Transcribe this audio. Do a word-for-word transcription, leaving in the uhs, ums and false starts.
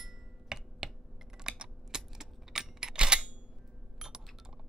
(no speech)